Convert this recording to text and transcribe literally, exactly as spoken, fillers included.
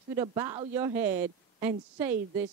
You to bow your head and say this.